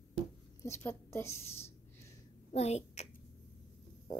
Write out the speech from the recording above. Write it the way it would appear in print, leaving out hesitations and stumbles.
Let's put this like.